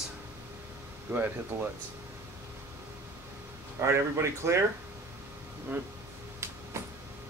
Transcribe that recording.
Go ahead, hit the lights. All right, everybody clear?